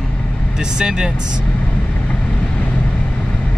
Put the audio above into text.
Descendants.